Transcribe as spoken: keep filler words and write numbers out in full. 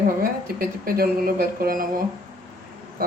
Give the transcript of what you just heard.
এভাবে চিপে চিপে জলগুলো বের করে নেব।